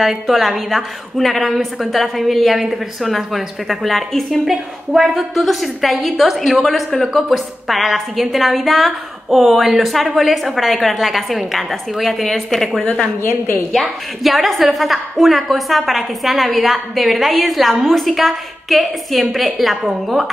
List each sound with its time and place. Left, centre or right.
0.0 s a woman's voice: centre
13.2 s a woman's voice: left
14.2 s a woman's voice: centre